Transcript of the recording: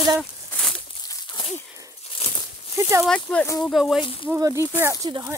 Hit that like button. We'll go deeper out to the hunt.